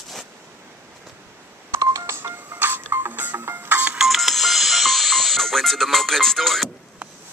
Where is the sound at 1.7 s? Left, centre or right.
Right.